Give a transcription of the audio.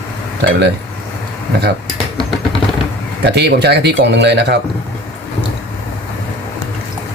ใส่ไปเลย นะครับ กะทิผมใช้กะทิกล่องหนึ่งเลยนะครับ